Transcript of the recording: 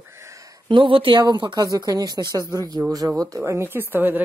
Ну вот я вам показываю, конечно, сейчас другие уже. Вот аметистовая.